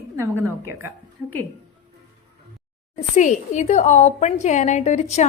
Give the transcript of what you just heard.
നമുക്ക് നോക്കി നോക്കാം. ഓക്കെ, സി, ഇത് ഓപ്പൺ ചെയ്യാനായിട്ട് ഒരു